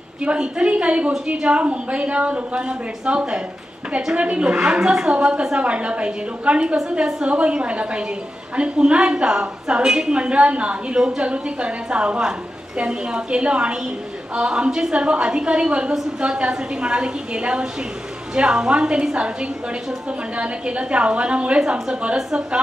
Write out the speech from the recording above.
किंवा इतरही काही गोष्टी ज्या मुंबईला लोकांना भेडसावत आहेत, त्याच्यासाठी लोकांचा सहभाग कसा वाढला पाहिजे, लोकांनी कसं त्यात सहभागी व्हायला पाहिजे आणि पुन्हा एकदा सार्वजनिक मंडळांना ही लोकजागृती करण्याचं आवाहन त्यांनी केलं. आणि आमचे सर्व अधिकारी वर्गसुद्धा त्यासाठी म्हणाले की गेल्या वर्षी जे आव्हान त्यांनी सार्वजनिक गणेशोत्सव मंडळाने केलं त्या आव्हानामुळेच आमचं बरंचसं काम.